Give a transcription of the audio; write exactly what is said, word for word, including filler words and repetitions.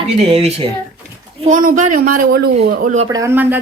મૂકી દે એવી છે. ફોન ઉભા રહ્યો, મારે ઓલું ઓલું આપણે હનુમાન દાદા.